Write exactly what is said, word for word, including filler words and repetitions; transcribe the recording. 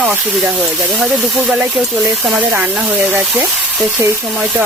অসুবিধা হয়ে যাবে। হয়তো দুপুরবেলায় কেউ চলে এসে আমাদের রান্না হয়ে গেছে, তো সেই সময় তো।